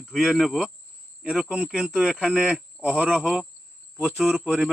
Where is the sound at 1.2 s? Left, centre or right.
Centre.